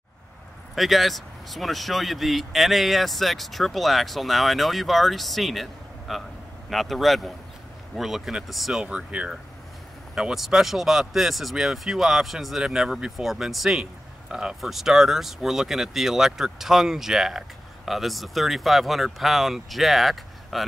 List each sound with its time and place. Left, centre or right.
0.7 s speech: centre